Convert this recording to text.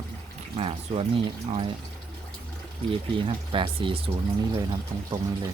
ส่วนนี้หน่อย VIP นะครับ840 ตรงนี้เลยนะครับ ตรงๆนี้เลย